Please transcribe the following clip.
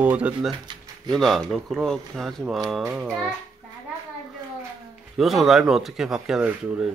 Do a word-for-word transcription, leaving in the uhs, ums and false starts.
됐네. 유나, 너 그렇게 하지 마. 날아가죠. 여기서 날면 어떻게 밖에 날지 그래.